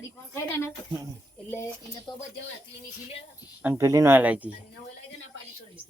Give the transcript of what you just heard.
કોણ ખાઈ ને એટલે એને તો બસ જવા એની ખીલે. અને પેલી નો લાવી હતી. અને નવે લાવી દે ને પાડી છોડી.